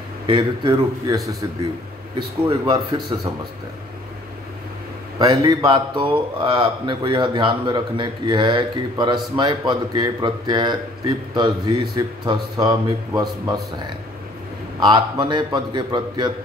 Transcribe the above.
ये द्वितीय रूप की ऐसी सिद्धि, इसको एक बार फिर से समझते हैं। पहली बात तो अपने को यह ध्यान में रखने की है कि परस्मय पद के प्रत्यय तिप तझी सिप थस्थ मिप वस मस हैं। आत्मने पद के प्रत्यय।